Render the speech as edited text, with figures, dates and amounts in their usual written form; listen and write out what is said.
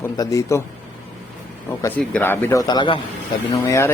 Punta dito. Oh, kasi grabe daw talaga, sabi ng may-ari.